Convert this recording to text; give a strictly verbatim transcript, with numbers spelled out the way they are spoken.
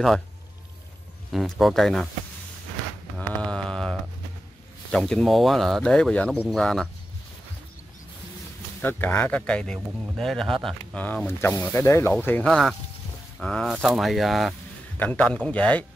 Thôi. Ừ, coi cây nè. À, trồng trên mô á là đế bây giờ nó bung ra nè, tất cả các cây đều bung đế ra hết à, à mình trồng là cái đế lộ thiên hết ha. À, sau này à, cạnh tranh cũng dễ.